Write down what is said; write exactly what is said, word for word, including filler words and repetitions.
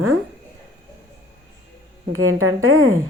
ఇంకేంటంటే.